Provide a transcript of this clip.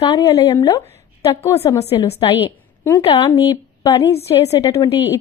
కార్యాలయంలో తక్కువ సమస్యలు వస్తాయి. ఇంకా మీ పని చేసేటటువంటి